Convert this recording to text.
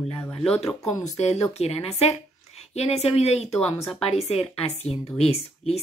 Un lado al otro, como ustedes lo quieran hacer. Y en ese videito vamos a aparecer haciendo eso, ¿listo?